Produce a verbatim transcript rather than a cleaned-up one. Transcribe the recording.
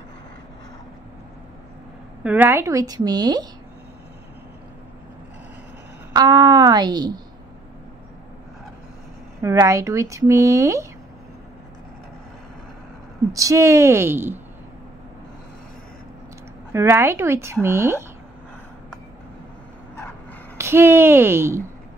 Write with me I. Write with me J. Write with me K.